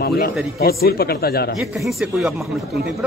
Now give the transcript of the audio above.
पूरी तरीके से तूल पकड़ता जा रहा है। ये कहीं से कोई अब मामला तो नहीं।